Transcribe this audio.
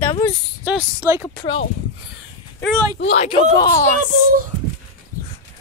That was just like a pro. You're like a boss. Trouble.